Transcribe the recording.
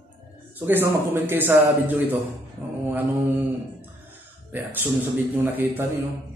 So guys, no, mag-comment kayo sa video ito kung anong reaction sa video nakita niyo.